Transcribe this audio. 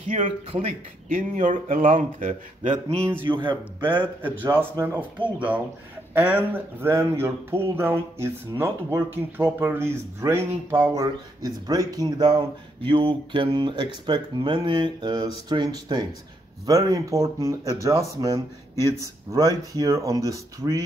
Hear click in your Elante, that means you have bad adjustment of pull down, and then your pull down is not working properly, it's draining power, it's breaking down. You can expect many strange things. Very important adjustment, it's right here on this three.